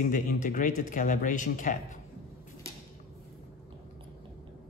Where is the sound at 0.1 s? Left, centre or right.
Left.